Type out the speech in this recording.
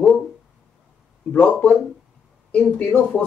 वो ब्लॉक पर इन तीनों फोर्स।